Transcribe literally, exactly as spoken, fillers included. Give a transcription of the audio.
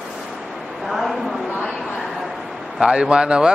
Thayumanavar.